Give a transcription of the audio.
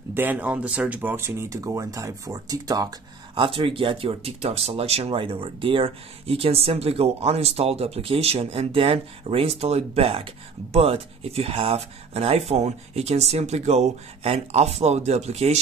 Then on the search box you need to go and type for TikTok. After you get your TikTok selection right over there, you can simply go uninstall the application and then reinstall it back. But if you have an iPhone, you can simply go and offload the application.